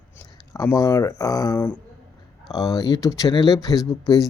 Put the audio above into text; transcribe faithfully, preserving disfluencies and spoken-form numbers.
আমার ইউটিউব চ্যানেলে, Facebook page.